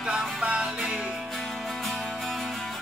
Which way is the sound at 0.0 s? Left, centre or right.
Centre.